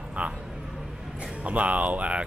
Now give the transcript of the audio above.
啊，咁啊。